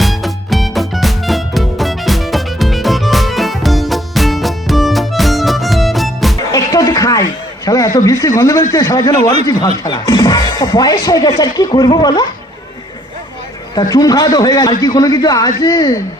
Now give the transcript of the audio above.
একটু একটু খাই। শালা এত বিশ্রী গন্ধ বেরোচ্ছে, শালা যেন অরুচি ভাব শালা। তো বয়স হয়ে গেছে, আর কি করবো বলো? তা চুম খাওয়া তো হয়ে গেছে, আর কি কোনো কিছু আছে?